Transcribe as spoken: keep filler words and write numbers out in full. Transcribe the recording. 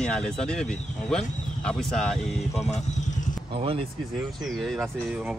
Alèz, tande bebe, konprann? Apre sa, e kòman? Konprann, eskize ou cheri, la se.